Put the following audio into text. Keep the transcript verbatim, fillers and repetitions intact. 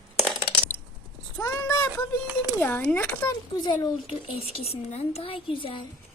Sonunda yapabildim ya. Ne kadar güzel oldu, eskisinden daha güzel.